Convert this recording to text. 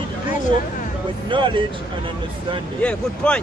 You with knowledge and understanding. Yeah, good point.